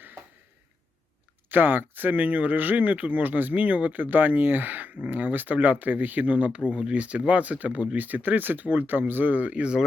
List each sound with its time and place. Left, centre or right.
1.5 s speech: right